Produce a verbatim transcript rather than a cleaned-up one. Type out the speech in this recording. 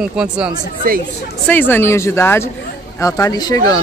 Com quantos anos? Seis. Seis aninhos de idade. Ela tá ali chegando.